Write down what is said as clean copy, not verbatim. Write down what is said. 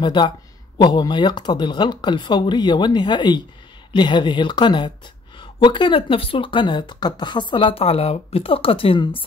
وهو ما يقتضي الغلق الفوري والنهائي لهذه القناة. وكانت نفس القناة قد تحصلت على بطاقة.